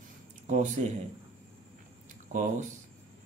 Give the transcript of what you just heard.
Cos A है, cos.